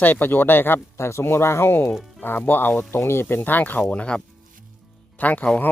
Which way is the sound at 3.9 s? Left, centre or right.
Left.